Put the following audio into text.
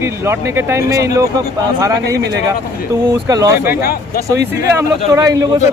लौटने के टाइम में इन लोगों का भाड़ा नहीं मिलेगा तो वो उसका लॉस होगा। तो इसीलिए हम लोग थोड़ा इन लोगों से।